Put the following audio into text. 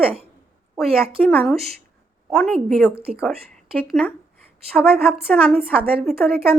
ওই একই মানুষ অনেক বিরক্তিকর, ঠিক না? সবাই ভাবছেন আমি ছাদের ভিতরে কেন?